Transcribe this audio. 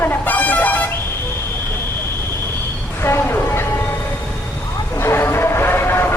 పాడుదాం.